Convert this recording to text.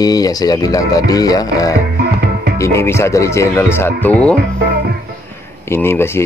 Yang saya bilang tadi ya. Nah, ini bisa dari channel 1, ini